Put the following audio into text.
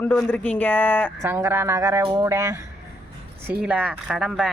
கொண்டு வந்திருக்கீங்க? சங்கரா, நகர, ஊடை, சீலா, கடம்பை.